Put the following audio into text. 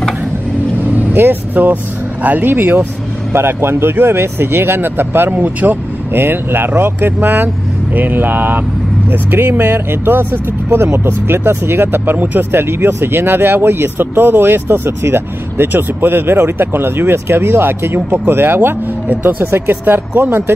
Estos alivios para cuando llueve se llegan a tapar mucho en la Rocketman, en la Screamer, en todo este tipo de motocicletas se llega a tapar mucho este alivio, se llena de agua y esto, todo esto se oxida. De hecho, si puedes ver ahorita con las lluvias que ha habido, aquí hay un poco de agua, entonces hay que estar con mantenimiento.